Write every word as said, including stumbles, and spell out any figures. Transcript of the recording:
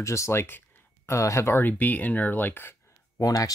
Just like uh, have already beaten or like won't actually.